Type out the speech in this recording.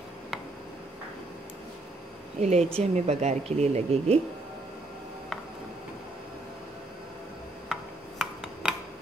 इलायची हमें बघार के लिए लगेगी।